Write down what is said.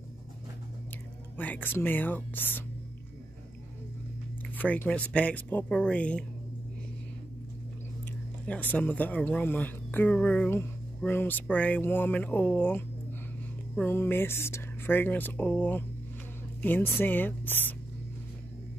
Wax melts. Fragrance packs, potpourri. Got some of the Aroma Guru, room spray, warming oil, room mist, fragrance oil, incense.